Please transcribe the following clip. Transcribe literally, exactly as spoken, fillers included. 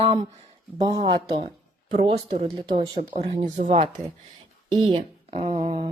Там багато простору для того, щоб організувати і е,